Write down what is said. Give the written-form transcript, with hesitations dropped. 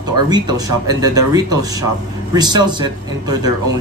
To a retail shop, and then the retail shop resells it into their own.